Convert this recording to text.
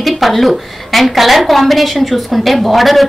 ఇది పళ్ళు. And colour combination చూసుకుంటే బార్డర్.